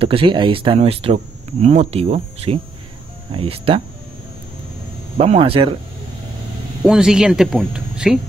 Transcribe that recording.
Que sí, ahí está nuestro motivo, ¿sí? Ahí está. Vamos a hacer un siguiente punto, ¿sí?